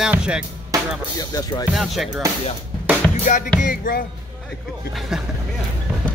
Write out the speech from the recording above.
Sound check drummer. Yep, that's right. Sound check drummer. Yeah. You got the gig, bro. Hey, cool. I'm in.